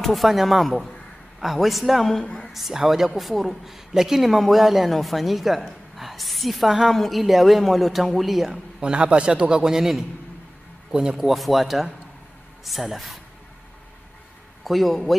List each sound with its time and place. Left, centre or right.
0.0 s a man's voice: centre
8.7 s a man's voice: right
11.2 s speech: centre
14.6 s speech: centre